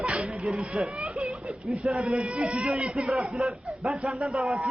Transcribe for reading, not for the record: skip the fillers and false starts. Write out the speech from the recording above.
Yerine girmişler. Üç tane bilezik, üç çocuğu yetim bıraktılar. Ben senden davacıyım.